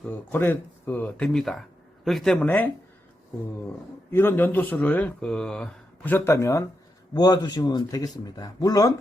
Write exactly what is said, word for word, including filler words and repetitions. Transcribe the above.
그 거래 그 됩니다. 그렇기 때문에 그 이런 연도수를 그 보셨다면 모아두시면 되겠습니다. 물론.